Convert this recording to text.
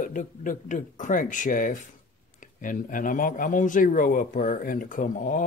the crankshaft, and I'm on zero up there, and to come all.